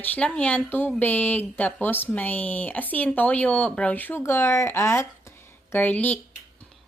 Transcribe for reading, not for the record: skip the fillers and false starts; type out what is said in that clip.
Lang yan, tubig, tapos may asin, toyo, brown sugar, at garlic.